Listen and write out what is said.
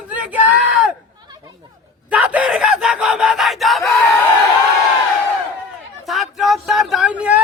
জাতির কাছে ক্ষমা চাইতে হবে। ছাত্র হত্যার দায় নিয়ে।